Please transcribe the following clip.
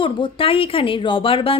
করব, তাই এখানে রবার।